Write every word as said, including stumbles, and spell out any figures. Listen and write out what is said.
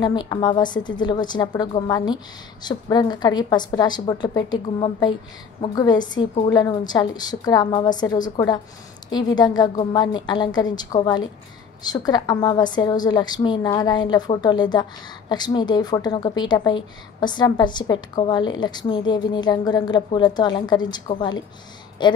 పౌర్ణమి అమావాస్య తిథులు వచ్చినప్పుడు గుమ్మాన్ని శుభ్రంగా కడిగి పసుపు రాసి బొట్లు పెట్టి గుమ్మంపై ముగ్గు వేసి పువ్వులను ఉంచాలి. శుక్ర అమావాస్య రోజు కూడా ఈ విధంగా గుమ్మాన్ని అలంకరించుకోవాలి. శుక్ర అమావాస్య రోజు లక్ష్మీ నారాయణల ఫోటో లేదా లక్ష్మీదేవి ఫోటోను ఒక పీటపై వస్త్రం పరిచి పెట్టుకోవాలి. లక్ష్మీదేవిని రంగురంగుల పూలతో అలంకరించుకోవాలి. ఎర్ర.